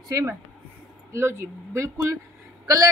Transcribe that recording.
Same है। लो जी, बिल्कुल colour.